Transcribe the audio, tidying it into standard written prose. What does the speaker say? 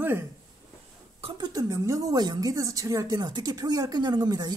컴퓨터 명령어와 연계돼서 처리할 때는 어떻게 표기할 거냐는 겁니다.